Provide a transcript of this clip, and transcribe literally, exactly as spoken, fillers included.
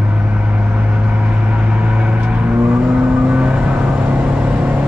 (no speech)